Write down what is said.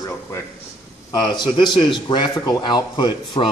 Real quick. So this is graphical output from